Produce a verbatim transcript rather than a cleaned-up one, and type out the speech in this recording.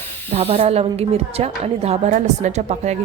दहा बारा लवंगी मिरच्या आणि दहा बारा लसणाच्या पाकळ्या.